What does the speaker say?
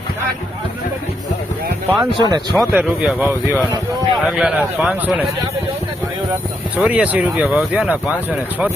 576 રૂપિયા ભાવ થવાનો. આગલાના 584 રૂપિયા ભાવ થયા ને 576.